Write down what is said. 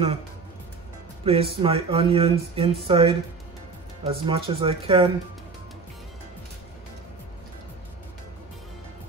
Place my onions inside as much as I can.